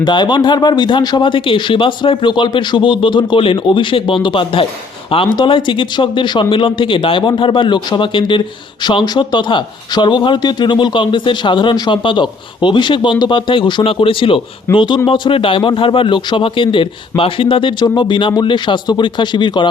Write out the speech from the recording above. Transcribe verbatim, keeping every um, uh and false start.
Diamond Harbour বিধানসভা থেকে সেবাশ্রয় প্রকল্পের শুভ উদ্বোধন করলেন অভিষেক বন্দ্যোপাধ্যায়। আমতলায় চিকিৎসকদের সম্মেলন থেকে ডায়মন্ড হারবার লোকসভা কেন্দ্রের সংসদ তথা সর্বভারতীয় তৃণমূল কংগ্রেসের সাধারণ সম্পাদক অভিষেক বন্দ্যোপাধ্যায় ঘোষণা করেছিল, নতুন বছরে ডায়মন্ড হারবার লোকসভা কেন্দ্রের বাসিন্দাদের জন্য বিনামূল্যে স্বাস্থ্য পরীক্ষা শিবির করা।